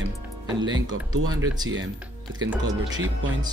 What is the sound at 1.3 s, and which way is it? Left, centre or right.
Speech, centre.